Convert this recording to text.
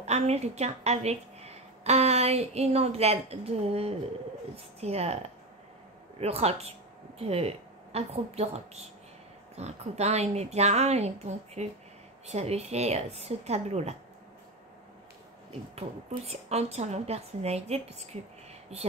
Américain avec une emblème de... C'était le rock, un groupe de rock. Un copain aimait bien et donc j'avais fait ce tableau-là. Et pour le coup, c'est entièrement personnalisé parce que.